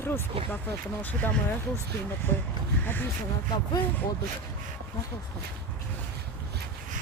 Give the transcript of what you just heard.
Русский кафе, потому что там русский написано кафе, отдых на русском.